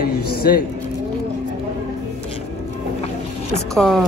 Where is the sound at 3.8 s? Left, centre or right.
Centre.